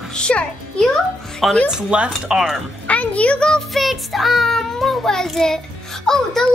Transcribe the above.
Sure. You on its left arm. And you go fix, what was it? Oh, the